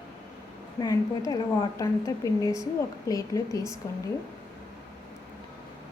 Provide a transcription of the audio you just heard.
నానిపోతే అలా వాటర్ అంతా పిండేసి ఒక ప్లేట్లో తీసుకోండి.